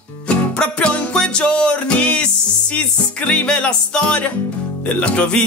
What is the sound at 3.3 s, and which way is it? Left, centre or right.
Music, centre.